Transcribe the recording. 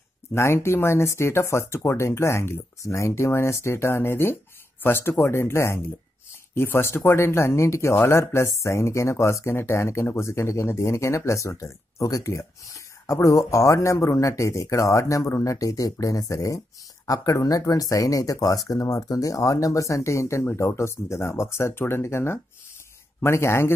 90 minus theta first క్వాడ్రంట్లో angle. 90 minus theta అనేది first క్వాడ్రంట్లో angle. ఈ first క్వాడ్రంట్లో అన్నింటికి all are plus, సైన్కైనా కాస్కైనా ట్యాన్కైనా కొసికెంట్కైనా దేనికైనా ప్లస్ ఉంటుంది. Okay, clear. అప్పుడు ఆడ్ నెంబర్ ఉన్నట్టయితే, ఇక్కడ ఆడ్ నెంబర్ ఉన్నట్టయితే ఎప్పుడైనా సరే అక్కడ ఉన్నటువంటి సైన్ అయితే కాస్ కింద మారుతుంది. ఆడ్ నెంబర్స్ అంటే ఏంటని మీకు డౌట్ వస్తుంది కదా, ఒకసారి చూడండి కన్నా. మనకి యాంగిల్.